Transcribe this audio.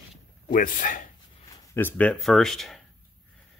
With this bit first.